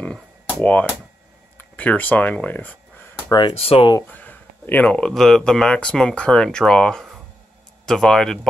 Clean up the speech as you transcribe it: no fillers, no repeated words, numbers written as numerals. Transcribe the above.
Watt pure sine wave, right? So, you know, the maximum current draw divided